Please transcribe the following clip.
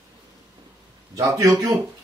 जानती हो क्यों?